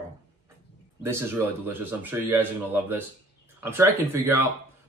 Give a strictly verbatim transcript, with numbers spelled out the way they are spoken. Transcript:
This is really delicious. I'm sure you guys are gonna love this. I'm sure I can figure out.